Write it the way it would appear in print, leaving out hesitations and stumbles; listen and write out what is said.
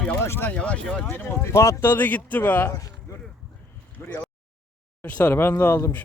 Yavaş lan yavaş yavaş benim oldu. Patladı gitti be. Arkadaşlar ben de aldım.